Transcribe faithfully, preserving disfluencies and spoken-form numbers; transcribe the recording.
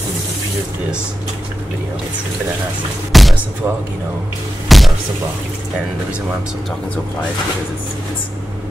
Featured this video. It's been a hassle. It's a vlog, you know, it's a vlog. And the reason why I'm so talking so quiet is because it's it's.